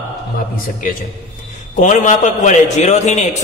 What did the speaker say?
માપી શકીએ છીએ. કોણ માપક વડે 0થી.